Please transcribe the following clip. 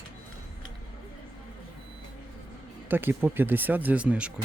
Такі по 50 зі знижкою.